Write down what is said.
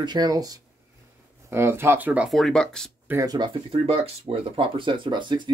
Channels. The tops are about 40 bucks, pants are about 53 bucks, where the proper sets are about 60.